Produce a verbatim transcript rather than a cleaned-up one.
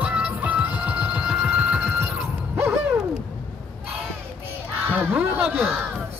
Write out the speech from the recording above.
우후! 자, 요 음악에.